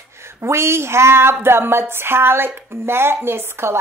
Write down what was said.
We have the Metallic Madness collab.